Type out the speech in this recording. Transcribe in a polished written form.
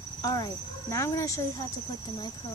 Alright, now I'm going to show you how to put the micro